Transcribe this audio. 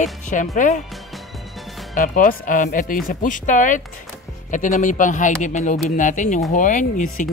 Syempre. Tapos, ito yung sa push start. Ito naman yung pang high beam and low beam natin, yung horn, yung signal.